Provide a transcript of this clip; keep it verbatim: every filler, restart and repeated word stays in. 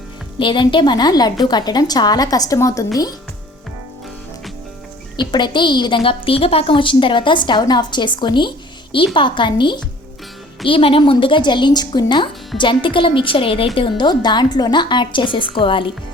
లేదంటే మన లడ్డు కట్టడం చాలా కష్టమవుతుంది. ఇప్పుడైతే ఈ విధంగా తీగ పాకం వచ్చిన తర్వాత స్టవ్ను ఆఫ్ చేసుకొని ఈ పాకాన్ని ఈ మనం ముందుగా జల్లించుకున్న జంతికల మిక్చర్ ఏదైతే ఉందో దాంట్లోన యాడ్ చేసేసుకోవాలి.